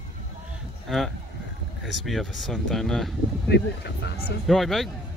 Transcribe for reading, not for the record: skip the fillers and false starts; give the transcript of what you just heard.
There's me other son down there. They walked up faster. You alright, mate?